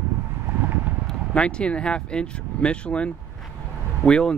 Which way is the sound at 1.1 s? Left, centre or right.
Centre.